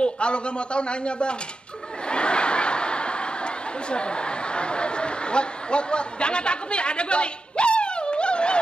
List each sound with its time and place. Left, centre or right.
0.0 s a man's voice: left
2.0 s snicker: left